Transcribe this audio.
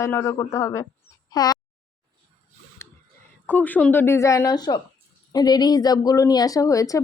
Order করতে হবে। হ্যাঁ, খুব সুন্দর ডিজাইনার সব রেডি হিজাবগুলো নিয়ে আসা হয়েছে।